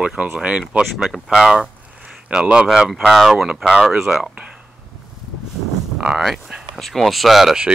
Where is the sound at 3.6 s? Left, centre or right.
Centre.